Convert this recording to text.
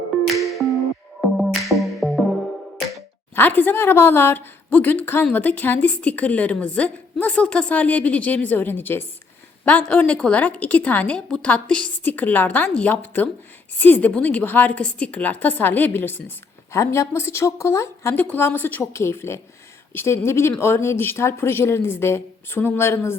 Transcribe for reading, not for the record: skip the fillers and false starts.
Herkese merhabalar. Bugün Canva'da kendi stickerlarımızı nasıl tasarlayabileceğimizi öğreneceğiz. Ben örnek olarak iki tane bu tatlış stickerlardan yaptım. Siz de bunun gibi harika stickerlar tasarlayabilirsiniz. Hem yapması çok kolay hem de kullanması çok keyifli. İşte ne bileyim, örneğin dijital projelerinizde, sunumlarınızda.